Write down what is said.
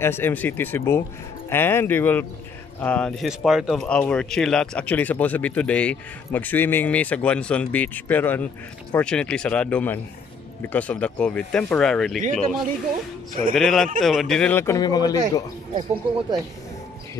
SM City Cebu, and we will this is part of our chillax. Actually supposed to be today mag-swimming mi sa Guanzon Beach, pero unfortunately sarado man because of the COVID, temporarily closed. So dire lang ko mi mga ligo. Eh, pungko ko to eh.